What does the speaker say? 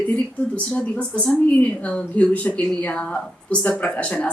व्यतिरिक्त दुसरा दिवस कसा मी घेऊ शकेन या पुस्तक प्रकाशनासाठी?